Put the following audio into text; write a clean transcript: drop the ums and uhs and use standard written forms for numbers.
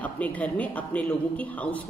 अपने घर में अपने लोगों की हाउस।